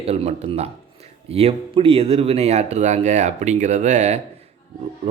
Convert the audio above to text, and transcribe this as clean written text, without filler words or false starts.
மட்டும்தான். எப்படி எதிர்வினை ஆற்றுறாங்க அப்படிங்கிறத.